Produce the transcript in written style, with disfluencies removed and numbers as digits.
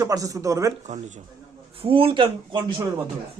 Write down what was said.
Purchase করতে পারবেন condition. ফুল কন্ডিশনের মাধ্যমে।